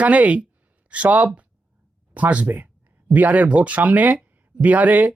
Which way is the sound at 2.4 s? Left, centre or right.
Right.